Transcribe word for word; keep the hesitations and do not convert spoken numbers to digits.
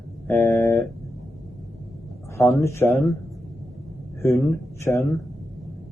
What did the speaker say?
Eh, Hannkjønn, hunnkjønn.